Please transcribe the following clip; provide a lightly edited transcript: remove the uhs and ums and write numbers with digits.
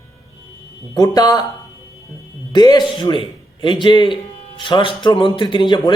গোটা দেশ জুড়ে এই যে স্বরাষ্ট্রমন্ত্রী তিনি যে বলে